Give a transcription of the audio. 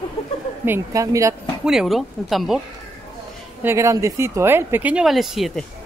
Me encanta. Mirad, 1 euro el tambor. El grandecito, ¿eh? El pequeño vale 7.